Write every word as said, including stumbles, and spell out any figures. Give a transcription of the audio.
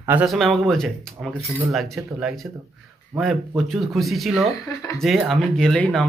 আসার সময় আমাকে বলছে আমাকে সুন্দর লাগছে তো, লাগছে তো, মানে প্রচুর খুশি ছিল যে আমি গেলেই নাম।